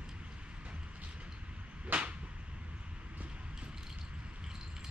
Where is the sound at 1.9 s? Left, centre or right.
Right.